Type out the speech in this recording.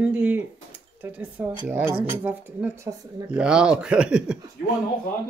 Die, das ist so Ja, ist gut. Orangensaft in der Tasse. In der Ja, okay. Johann auch raten?